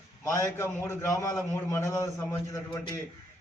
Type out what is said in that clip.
మా యొక్క 3 గ్రామాల 3 మండలాలకు సంబంధించినటువంటి